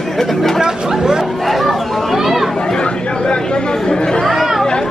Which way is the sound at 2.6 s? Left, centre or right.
Left.